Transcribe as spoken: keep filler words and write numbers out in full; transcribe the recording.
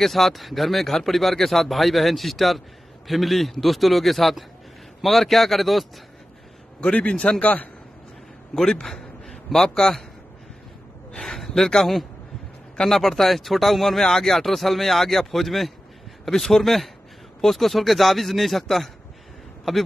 के साथ, घर में घर परिवार के साथ, भाई बहन, सिस्टर, फैमिली, दोस्तों लोगों के साथ। मगर क्या करे दोस्त, गरीब इंसान का, गरीब बाप का लड़का हूँ, करना पड़ता है। छोटा उम्र में आ गया, अठारह साल में आ गया फौज में। अभी छोड़ में फौज को छोड़ के जा भी नहीं सकता। अभी।